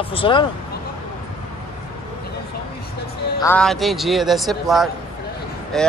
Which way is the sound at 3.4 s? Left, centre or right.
Centre.